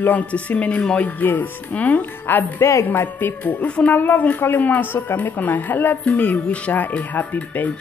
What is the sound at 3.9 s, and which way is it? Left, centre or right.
Speech, left.